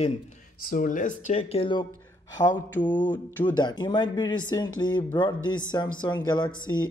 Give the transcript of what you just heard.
So let's take a look how to do that. You might be recently brought this Samsung Galaxy.